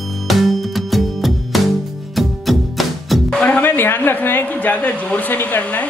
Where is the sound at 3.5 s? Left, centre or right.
Left.